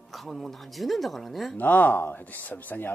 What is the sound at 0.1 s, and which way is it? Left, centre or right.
Speech, centre.